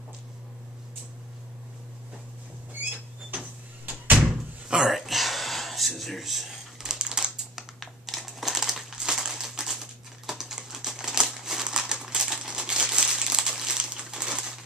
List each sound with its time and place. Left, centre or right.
3.8 s door: right
4.2 s slam: centre
4.9 s a sound: centre
10.2 s typing: centre